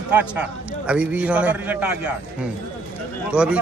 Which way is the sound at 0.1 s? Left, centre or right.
Centre.